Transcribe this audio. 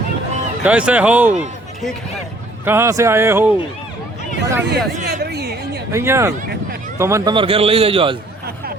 कैसे हो? ठीक है। कहाँ से आए हो? અહીંયા. તો મને તમારા ઘેર લઈ જજો આજ.